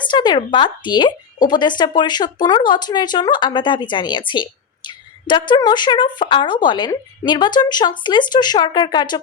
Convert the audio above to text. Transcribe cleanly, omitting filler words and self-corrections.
উপদেষ্টাদের বাদ দিয়ে উপদেষ্টা পরিষদ পুনর্গঠনের জন্য আমরা দাবি জানিয়েছি। ডক্টর মোশাররফ আরও বলেন, নির্বাচন সংশ্লিষ্ট সরকার।